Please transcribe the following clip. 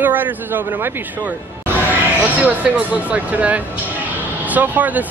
Single Riders is open. It might be short. Let's see what singles looks like today. So far this